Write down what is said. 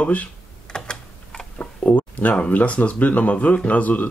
Ich. Und ja, wir lassen das Bild nochmal wirken. Also